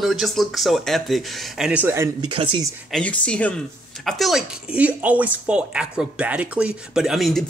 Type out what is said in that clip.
It just looks so epic, and because he's, and you see him, I feel like he always fought acrobatically, but I mean,